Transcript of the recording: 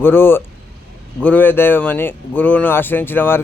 గురువే దైవమని, గురువును ఆశ్రయించిన వారికి.